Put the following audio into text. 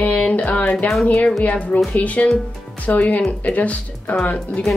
And down here we have rotation, so you can adjust, you can